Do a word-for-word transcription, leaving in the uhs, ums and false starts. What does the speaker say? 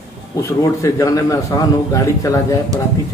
उस रोड से जाने में आसान हो, गाड़ी चला जाए, बराती।